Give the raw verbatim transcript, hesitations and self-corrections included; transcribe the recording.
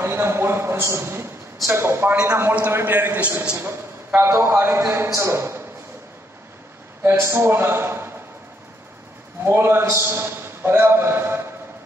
પાણીના મોલ પણ શોધી શકો. પાણીના મોલ તમે બે રીતે શોધી શકો. કાં તો આ રીતે, ચલો, H two O ના મોલ અંશ બરાબર.